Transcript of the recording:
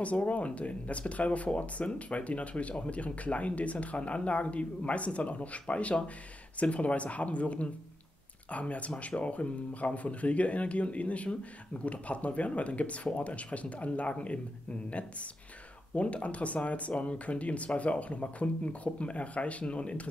Versorger und den Netzbetreiber vor Ort sind, weil die natürlich auch mit ihren kleinen dezentralen Anlagen, die meistens dann auch noch Speicher sinnvollerweise haben würden, haben ja zum Beispiel auch im Rahmen von Regelenergie und Ähnlichem ein guter Partner wären, weil dann gibt es vor Ort entsprechend Anlagen im Netz. Und andererseits können die im Zweifel auch nochmal Kundengruppen erreichen und